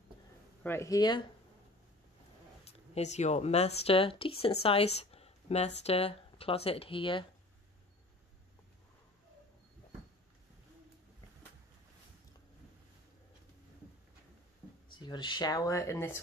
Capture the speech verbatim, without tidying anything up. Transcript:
Right here is your master, decent size master closet here. So you've got a shower in this